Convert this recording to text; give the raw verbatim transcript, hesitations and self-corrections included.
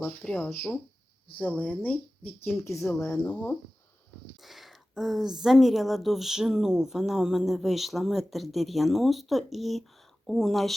Пряжу зелений, відтінки зеленого. Заміряла довжину, вона у мене вийшла метр дев'яносто, і у